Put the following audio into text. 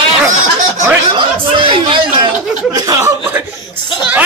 あれ。やばい。